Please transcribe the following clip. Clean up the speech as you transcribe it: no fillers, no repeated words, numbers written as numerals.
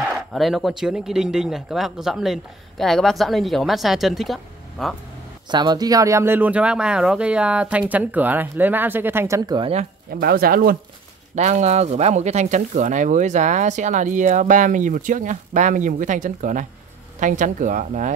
Ở đây nó còn chứa những cái đinh đinh này, các bác dẫm lên. Cái này các bác dẫm lên như kiểu massage chân thích lắm. Đó. Sản phẩm tiếp theo thì em lên luôn cho bác mã đó cái thanh chắn cửa này. Lên mã sẽ cái thanh chắn cửa nhá. Em báo giá luôn. Đang gửi bác một cái thanh chắn cửa này với giá sẽ là đi 30.000 một chiếc nhá. 30.000 một cái thanh chắn cửa này. Thanh chắn cửa đấy.